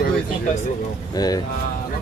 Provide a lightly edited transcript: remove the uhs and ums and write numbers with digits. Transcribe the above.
É.